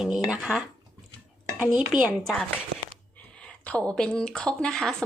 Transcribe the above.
อย่างนี้นะคะ อันนี้เปลี่ยนจาก โถเป็นครกนะคะ